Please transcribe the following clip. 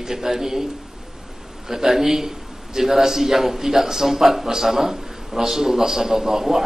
Kitani generasi yang tidak sempat bersama Rasulullah sallallahu.